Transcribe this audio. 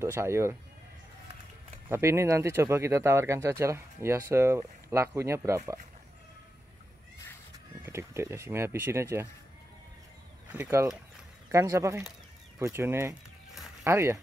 Untuk sayur. Tapi ini nanti coba kita tawarkan saja lah ya, selakunya berapa. Gede-gede ya, sini habisin aja. Ini kalau kan siapa kayak bojone Ari ya?